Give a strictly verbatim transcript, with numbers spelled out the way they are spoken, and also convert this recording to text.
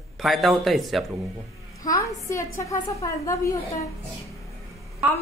फायदा होता है इससे आप लोगों को? हाँ, इससे अच्छा खासा फायदा भी होता है।